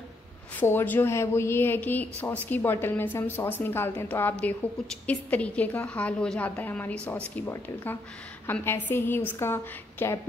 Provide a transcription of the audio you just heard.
4 जो है वो ये है कि सॉस की बॉटल में से हम सॉस निकालते हैं तो आप देखो कुछ इस तरीके का हाल हो जाता है हमारी सॉस की बॉटल का। हम ऐसे ही उसका कैप।